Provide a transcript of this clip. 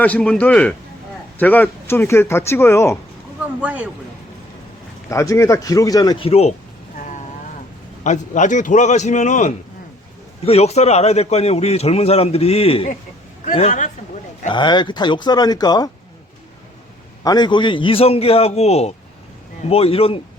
하신 분들 제가 좀 이렇게 다 찍어요. 그건 뭐해요, 그럼? 나중에 다 기록이잖아요, 기록. 아, 아, 나중에 돌아가시면은 이거 역사를 알아야 될 거 아니에요, 우리 젊은 사람들이. 예? 그건 알아서 뭐래. 아이, 그 다 역사라니까. 아니, 거기 이성계하고 뭐 이런.